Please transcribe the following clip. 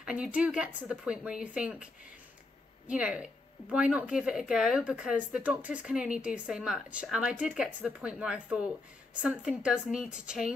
And you do get to the point where you think, you know, why not give it a go? Because the doctors can only do so much. And I did get to the point where I thought something does need to change.